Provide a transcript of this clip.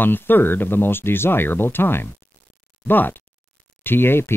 1/3 of the most desirable time. But TAP.